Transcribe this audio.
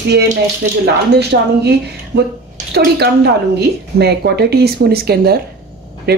इसलिए मैं इसमें जो लाल मिर्च डालूंगी वो थोड़ी कम डालूंगी। मैं 1/4 टीस्पून इसके अंदर।